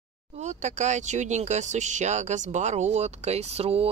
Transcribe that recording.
Вот такая чудненькая сущага с бородкой, с